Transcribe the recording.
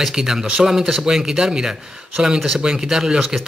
Vais quitando. Solamente se pueden quitar, mirad, solamente se pueden quitar los que están.